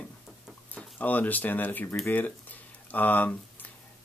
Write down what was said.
I'll understand that if you abbreviate it.